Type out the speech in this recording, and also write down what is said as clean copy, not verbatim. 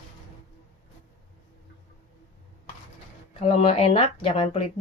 Kalau mau enak jangan pelit.